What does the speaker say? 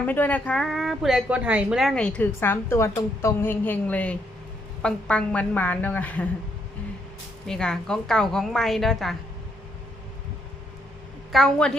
ให้ด้วยนะคะ ผู้ใดกดให้มื้อแรกไงถือสามตัวตรงๆเฮงๆเลย ปังๆมันๆเนาะค่ะ นี่ค่ะ ของเก่าของใหม่เนาะจ้ะ เก่างวดที่